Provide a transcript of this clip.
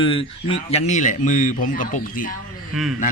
ออย่างนี้แหละ มือผมกับปกติ นั่น